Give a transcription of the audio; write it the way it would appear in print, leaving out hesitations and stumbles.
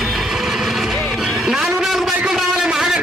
నాలుగు నాలుగు బైకులు రావాలి.